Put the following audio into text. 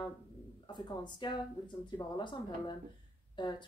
Afrikanska liksom, tribala samhällen.